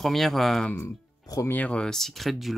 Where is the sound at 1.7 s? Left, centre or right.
Centre.